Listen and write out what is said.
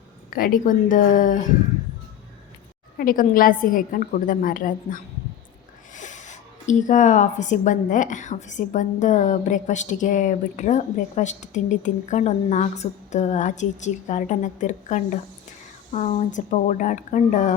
ಕಡೆಗೊಂದು ಗ್ಲಾಸಿಗೆ ಹಾಕ್ಕೊಂಡು ಕುಡ್ದೆ ಮಾರ್ರೆ ಅದನ್ನ. ಈಗ ಆಫೀಸಿಗೆ ಬಂದೆ. ಆಫೀಸಿಗೆ ಬಂದು ಬ್ರೇಕ್ಫಾಸ್ಟಿಗೆ ಬಿಟ್ಟರು. ಬ್ರೇಕ್ಫಾಸ್ಟ್ ತಿಂಡಿ ತಿನ್ಕೊಂಡು ಒಂದು ನಾಲ್ಕು ಸುತ್ತು ಆಚೆ ಈಚೆ ಗಾರ್ಡನಾಗ ತಿರ್ಕೊಂಡು ಒಂದು ಸ್ವಲ್ಪ ಓಡಾಡ್ಕೊಂಡು.